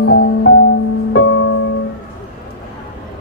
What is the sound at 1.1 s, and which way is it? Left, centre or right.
Music, left.